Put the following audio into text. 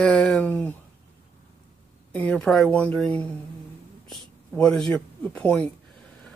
And you're probably wondering, what is your point?